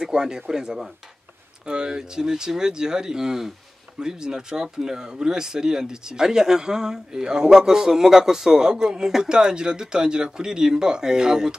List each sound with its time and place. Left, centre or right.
0.0 s speech: centre